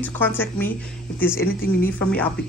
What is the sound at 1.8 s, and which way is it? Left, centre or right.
Speech, centre.